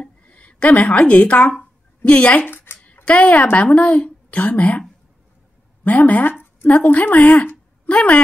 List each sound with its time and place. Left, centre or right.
0.0 s a woman's voice: left
2.4 s a sound: left
3.1 s a woman's voice: left
5.9 s a woman's voice: left
7.9 s a woman's voice: left